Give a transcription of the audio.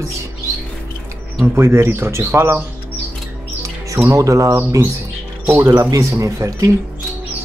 Un pui de eritrocefala și un ou de la Binsen. Oul de la Binsen e fertil.